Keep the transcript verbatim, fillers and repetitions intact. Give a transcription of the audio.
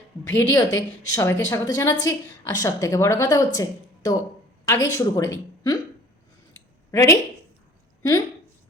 ভিডিওতে সবাইকে স্বাগত জানাচ্ছি। আর সব থেকে বড় কথা হচ্ছে, তো আগেই শুরু করে দিই। হুম, রেডি? হুম।